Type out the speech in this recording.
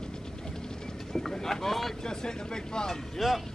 Just hit the big button. Yeah.